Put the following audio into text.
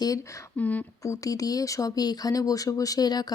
পুঁতি দিয়ে সবই এখানে বসে বসে এরা।